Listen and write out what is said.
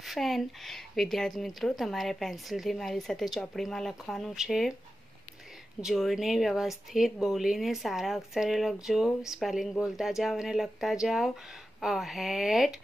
Fan. વિદ્યાર્થી મિત્રો, તમારે પેન્સિલથી મારી સાથે ચોપડીમાં લખવાનું છે. જોઈને વ્યવસ્થિત બોલીને સારા અક્ષરે લખજો. સ્પેલિંગ બોલતા જાઓ અને લખતા જાઓ. A hat.